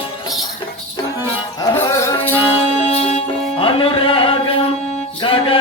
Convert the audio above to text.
అనురాగం.